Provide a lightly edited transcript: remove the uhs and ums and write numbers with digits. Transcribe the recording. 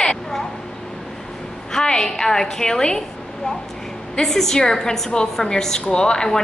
Hi, Kaylee? Yes. This is your principal from your school. I want